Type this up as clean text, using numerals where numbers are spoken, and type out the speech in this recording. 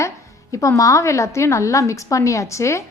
இப்போ மாவு எல்லாத்தையும் நல்லா மிக்ஸ் பண்ணியாச்சு.